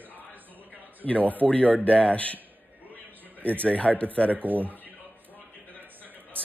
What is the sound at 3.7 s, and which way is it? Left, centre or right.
Speech, left.